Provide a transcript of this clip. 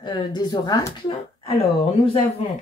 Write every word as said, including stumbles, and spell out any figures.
euh, des oracles. Alors, nous avons